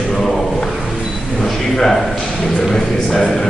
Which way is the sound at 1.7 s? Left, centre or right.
Centre.